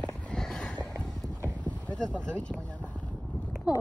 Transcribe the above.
Este es para el ceviche mañana.